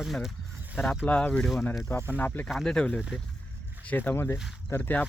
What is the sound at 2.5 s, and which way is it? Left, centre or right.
Speech, centre.